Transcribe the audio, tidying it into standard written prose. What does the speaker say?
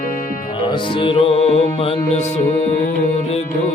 Nasiro Mansoor.